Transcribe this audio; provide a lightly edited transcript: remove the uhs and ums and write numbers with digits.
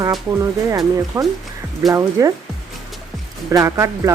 মাপ অনুযায়ী আমি এখন ব্লাউজের ব্রাকাট।